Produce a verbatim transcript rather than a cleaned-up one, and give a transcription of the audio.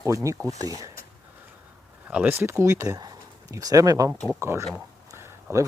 Одні кути. Але слідкуйте, і все ми вам покажемо. Але